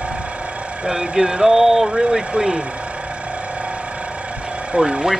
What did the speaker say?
Got to get it all really clean, or you're wasting.